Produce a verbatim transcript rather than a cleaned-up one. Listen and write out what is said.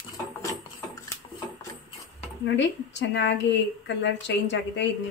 ನೋಡಿ, ಚೆನ್ನಾಗಿ colour change ಆಗಿದೆ. ಇದು.